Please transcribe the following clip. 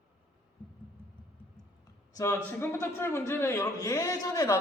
자, 지금부터 풀 문제는 여러분 예전에